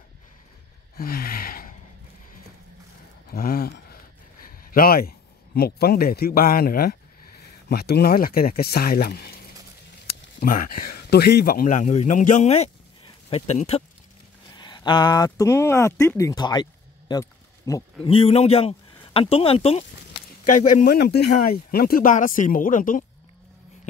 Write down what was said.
Đó. Rồi, một vấn đề thứ ba nữa mà Tuấn nói là cái này cái sai lầm mà tôi hy vọng là người nông dân ấy phải tỉnh thức. Tuấn tiếp điện thoại nhiều nông dân: anh Tuấn, anh Tuấn, cây của em mới năm thứ hai, năm thứ ba đã xì mủ rồi anh Tuấn.